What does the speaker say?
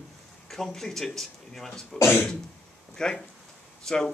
Complete it in your answer booklet. Okay? So